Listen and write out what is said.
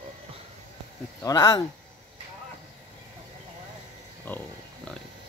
Tama na ang. Oh, nice.